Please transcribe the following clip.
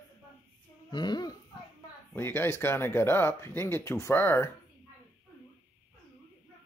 Hmm? Well, you guys kind of got up. You didn't get too far.